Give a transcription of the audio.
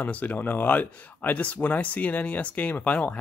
Honestly don't know. I just, when I see an NES game, if I don't